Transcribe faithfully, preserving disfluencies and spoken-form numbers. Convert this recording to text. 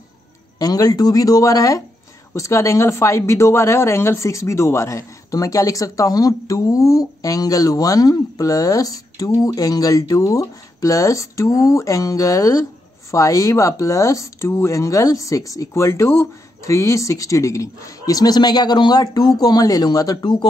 Angle two भी दो बार है, उसके बाद एंगल फाइव भी दो बार है और एंगल सिक्स भी दो बार है। तो मैं क्या लिख सकता हूँ, two angle one plus two angle two plus two angle five plus two angle six equal to three sixty degree. इसमें से मैं क्या करूंगा, टू कॉमन ले लूंगा, तो टू।